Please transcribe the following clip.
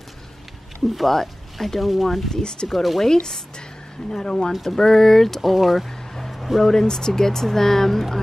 But I don't want these to go to waste, and I don't want the birds or rodents to get to them.